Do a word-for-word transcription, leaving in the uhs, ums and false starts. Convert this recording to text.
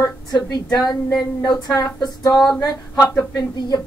Work to be done and no time for stalling. Hopped up in the